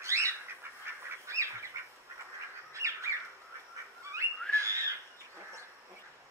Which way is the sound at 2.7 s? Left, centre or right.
Right.